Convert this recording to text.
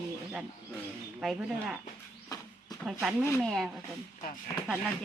ว่าซั่น ไปเพิ่นเลยว่า ข่อยฝันแม่แม่ว่าซั่น ค่ะ ฝันว่า